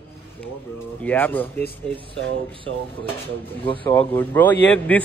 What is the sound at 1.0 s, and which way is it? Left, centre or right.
Speech, centre.